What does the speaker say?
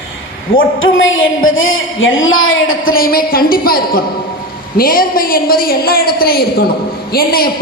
ஒற்றுமை என்பது எல்லா இடத்துலையுமே கண்டிப்பா இருக்கணும். நேர்மை என்பது எல்லா இடத்துலையும் இருக்கணும். என்னை.